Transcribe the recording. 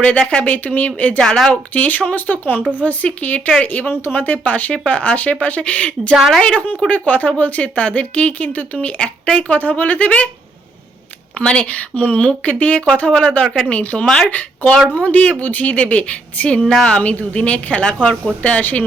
দেখাবে। তুমি যারা যে সমস্ত কন্ট্রোভার্সি ক্রিয়েটার এবং তোমাদের আশেপাশে যারা এরকম করে কথা বলছে, তাদেরকেই কিন্তু তুমি একটাই কথা বলে দেবে, মানে মুখ দিয়ে কথা বলার দরকার নেই, তোমার কর্ম দিয়ে বুঝিয়ে দেবে যে না, আমি দুদিনে খেলাঘর করতে আসিনি।